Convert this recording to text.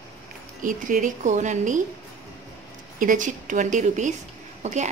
ఈ 3D cone అండి, ఇది వచ్చి 20 రూపీస్. ఓకే.